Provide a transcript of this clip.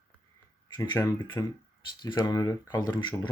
Çünkü hem bütün pisliği falan öyle kaldırmış olurum.